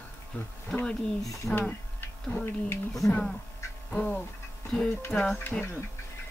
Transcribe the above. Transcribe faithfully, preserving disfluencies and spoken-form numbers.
鳥さん、鳥さん、Go to the heaven.